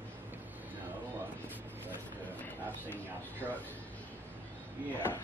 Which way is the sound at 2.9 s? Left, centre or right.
Left.